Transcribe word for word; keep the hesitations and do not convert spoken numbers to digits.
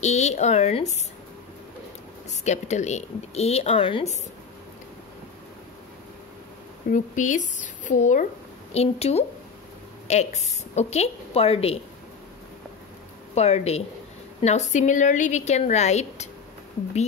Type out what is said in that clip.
A earns, capital A, A earns rupees four into X, okay, per day, per day. Now similarly we can write B.